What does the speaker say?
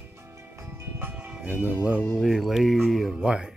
And the lovely lady in white.